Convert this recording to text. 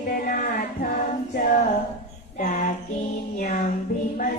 નાથં ચ ડાકિન્યાં ભીમ.